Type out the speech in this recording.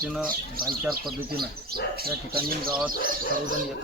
भाईचार पद्धतीनं या ठिकाणी गावात सर्वजण.